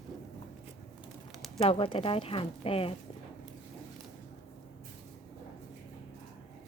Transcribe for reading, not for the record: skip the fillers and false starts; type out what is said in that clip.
เราก็จะได้ฐาน 8